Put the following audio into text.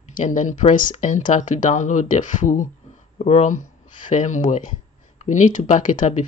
And then press enter to download the full ROM firmware. We need to back it up.